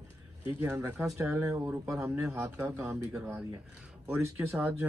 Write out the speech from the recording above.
ठीक है, अनरखा स्टाइल है और ऊपर हमने हाथ का काम भी करवा दिया। और इसके साथ जो